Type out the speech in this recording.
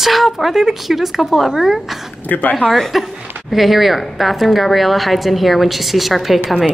Stop! Aren't they the cutest couple ever? Goodbye. My heart. Okay, here we are. Bathroom Gabriella hides in here when she sees Sharpay coming.